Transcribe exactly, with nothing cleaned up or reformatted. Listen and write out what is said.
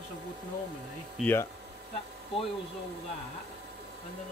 I would normally. Yeah. That boils all that, and then.